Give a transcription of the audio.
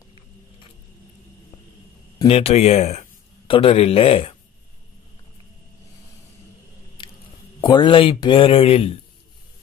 நேற்றைய தொடரிலே கொள்ளை பேரெழில்.